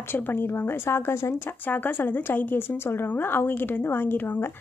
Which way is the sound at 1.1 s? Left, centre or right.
Left.